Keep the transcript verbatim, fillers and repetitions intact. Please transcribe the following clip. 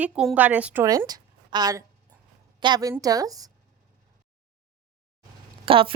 কুঙ্গা restaurant আর Keventers. কাফি।